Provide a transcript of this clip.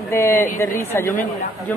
De risa. Yo me